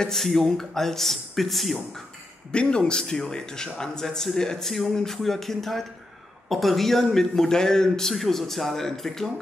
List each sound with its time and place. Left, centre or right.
0.0 s speech: centre
2.5 s a man's voice: centre